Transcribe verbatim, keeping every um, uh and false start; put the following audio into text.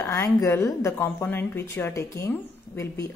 Angle, the component which you are taking will be